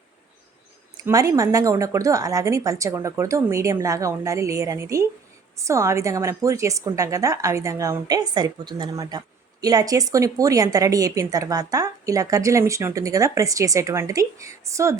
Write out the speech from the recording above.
మరీ మందంగా ఉండకూడదు, అలాగని పల్చగా ఉండకూడదు, మీడియం లాగా ఉండాలి లేయర్ అనేది. సో ఆ విధంగా మనం పూరి చేసుకుంటాం కదా, ఆ విధంగా ఉంటే సరిపోతుందన్నమాట. ఇలా చేసుకొని పూరి అంత రెడీ అయిపోయిన తర్వాత ఇలా కర్జీల మిషన్ ఉంటుంది కదా ప్రెస్ చేసేటువంటిది. సో.